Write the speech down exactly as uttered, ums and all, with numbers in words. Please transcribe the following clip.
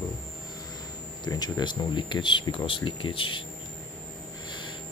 To ensure there's no leakage, because leakage.